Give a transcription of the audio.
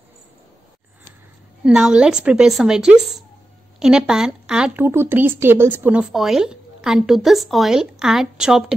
Now let's prepare some veggies. In a pan, add 2 to 3 tablespoons of oil and to this oil add chopped